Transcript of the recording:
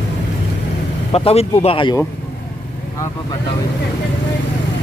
Patawid po ba kayo? Apo, patawid.